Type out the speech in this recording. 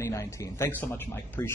2019. Thanks so much, Mike. Appreciate